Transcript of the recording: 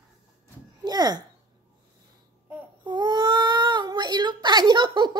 Yeah. Wow, muaj ib lub paj nyob.